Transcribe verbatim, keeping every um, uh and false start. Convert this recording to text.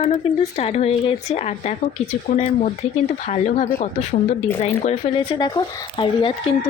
কিন্তু স্টার্ট হয়ে গেছে। আর দেখো, কিছুক্ষণের মধ্যে কিন্তু ভালোভাবে কত সুন্দর ডিজাইন করে ফেলেছে দেখো। আর রিয়াদ কিন্তু।